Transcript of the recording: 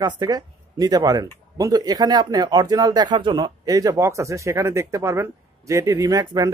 কাছ থেকে নিতে পারেন। বন্ধু, এখানে আপনি অরিজিনাল দেখার জন্য এই যে বক্স আছে সেখানে দেখতে পারবেন যে এটি রিম্যাক্স ব্র্যান্ডের।